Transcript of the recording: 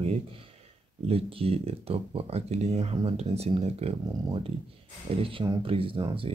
La ci topp ak li nga xamante ne si nag moom moo di élection présidentielle.